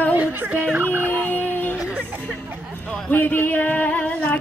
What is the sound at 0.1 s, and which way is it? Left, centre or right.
Turkey, right.